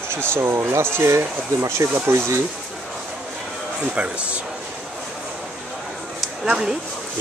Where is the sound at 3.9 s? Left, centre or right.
Right.